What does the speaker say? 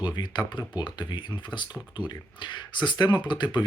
Та припортовій інфраструктурі. Система протиповітряної